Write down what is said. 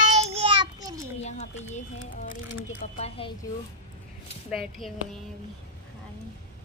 ये आपके लिए। तो यहाँ पे ये है और इनके पापा है जो बैठे हुए हैं अभी खा रहे हैं।